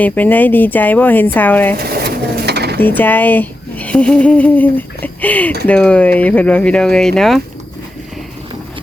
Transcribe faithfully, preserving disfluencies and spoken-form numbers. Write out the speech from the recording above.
เป็นได้ดีใจบ่เห็นเสาเลย ดีใจ โดยเพิ่นว่าพี่น้องเอ้ยเนาะ